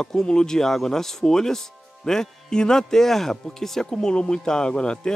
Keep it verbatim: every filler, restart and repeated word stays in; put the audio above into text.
Acúmulo de água nas folhas, né? E na terra, porque se acumulou muita água na terra,